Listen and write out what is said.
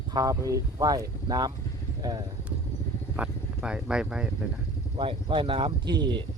พาไปว่ายน้ำ วัดไหว้เลยนะ ว่ายน้ำที่